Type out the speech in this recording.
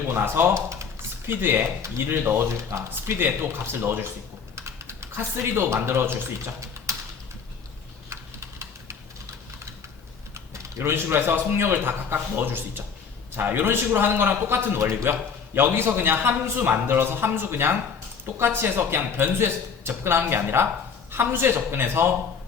나서 스피드에 2를 넣어줄, 아, 스피드에 또 값을 넣어줄 수 있고 car3도 만들어 줄 수 있죠. 네, 이런 식으로 해서 속력을 다 각각 넣어줄 수 있죠. 자, 이런 식으로 하는 거랑 똑같은 원리고요. 여기서 그냥 함수 만들어서 함수 그냥 똑같이 해서 그냥 변수에 접근하는 게 아니라 함수에 접근해서.